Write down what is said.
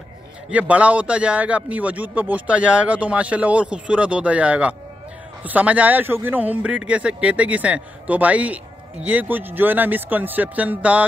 ये बड़ा होता जाएगा, अपनी वजूद पर पहुंचता जाएगा तो माशाल्लाह और खूबसूरत होता जाएगा। तो समझ आया शौकीनों होम ब्रीड कैसे कहते किसे हैं? तो भाई ये कुछ जो है ना मिसकंसेप्शन था।